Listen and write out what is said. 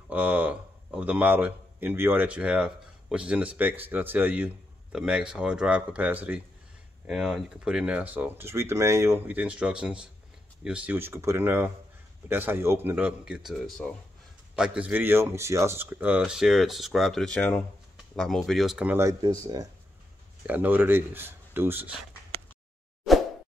of the model NVR that you have, which is in the specs. It'll tell you the max hard drive capacity, and you can put in there. So just read the manual, read the instructions. You'll see what you can put in there. But that's how you open it up and get to it. So like this video, make sure y'all share it, subscribe to the channel. A lot more videos coming like this, and y'all know what it is. Deuces.